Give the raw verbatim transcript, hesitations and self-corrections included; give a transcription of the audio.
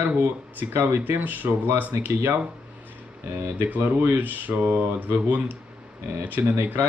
Чергу цікавий тим, що власники Яв е, декларують, що двигун е, чи не найкращий.